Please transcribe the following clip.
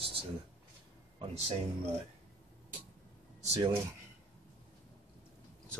On the same ceiling. So.